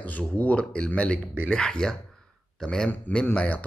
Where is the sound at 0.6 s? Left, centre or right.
Left.